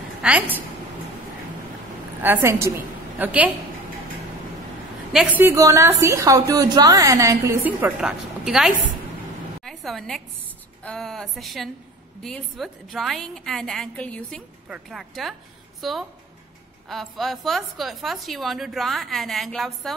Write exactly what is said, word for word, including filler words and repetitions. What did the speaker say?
And uh, send to me. Okay. Next we gonna see how to draw an angle using protractor. Okay guys. Guys, our next uh, session deals with drawing an angle using protractor. So uh, first, first you want to draw an angle of seven.